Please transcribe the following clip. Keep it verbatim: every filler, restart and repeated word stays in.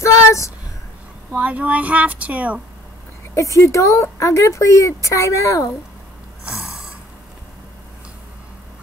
Us. Why do I have to? If you don't, I'm gonna put you in timeout.